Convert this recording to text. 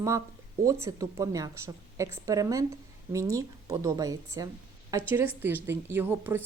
Смак оцету пом'якшав. Експеримент мені подобається. А через тиждень його.